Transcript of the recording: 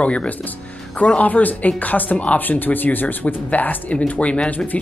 Your business. Corona offers a custom option to its users with vast inventory management features.